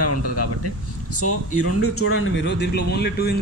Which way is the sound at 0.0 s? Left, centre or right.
Left.